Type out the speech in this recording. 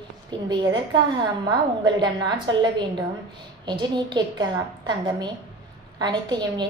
பின்பு எதற்காக அம்மா உங்களிடம் நான் சொல்ல வேண்டும் என்று நீ கேட்கலாம். தங்கமே, அனைத்தையும் என்